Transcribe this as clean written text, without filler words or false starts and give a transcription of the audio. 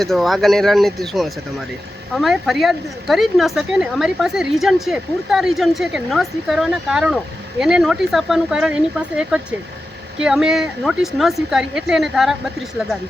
તો આગળની રણનીતિ શું હશે તમારી? અમારે ફરિયાદ કરી જ ન શકે ને. અમારી પાસે રીઝન છે, પૂરતા રીઝન છે કે ન સ્વીકારવાના કારણો. એને નોટિસ આપવાનું કારણ એની પાસે એક જ છે કે અમે નોટિસ ન સ્વીકારી એટલે એને ધારા 32 લગાવી.